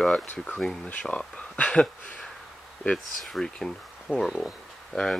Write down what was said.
Got to clean the shop. It's freaking horrible. And